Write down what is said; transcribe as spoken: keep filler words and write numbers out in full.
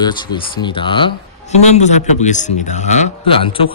보여지고 있습니다. 후면부 살펴보겠습니다. 그 안쪽.